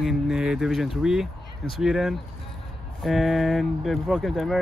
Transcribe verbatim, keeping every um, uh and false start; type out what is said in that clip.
In uh, Division three in Sweden. And uh, before I came to America,